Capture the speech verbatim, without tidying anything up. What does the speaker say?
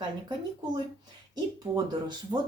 Канікули і подорож в.